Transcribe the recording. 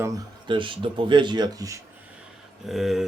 Też dopowiedzi jakichś.